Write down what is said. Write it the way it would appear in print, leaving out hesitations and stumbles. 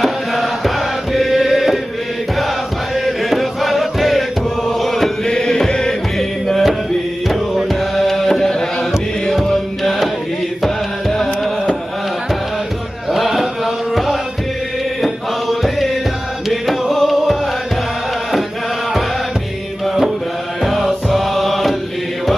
على حبيبك خير الخلق كلهم. نبينا الأمير النهي فلا أحد أبر في قولنا منه ولا نعم. مولاي صل.